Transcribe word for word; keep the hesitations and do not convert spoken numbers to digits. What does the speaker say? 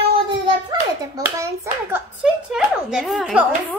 I ordered a planet Dipple, but instead I got two turtle Yeah, I don't know.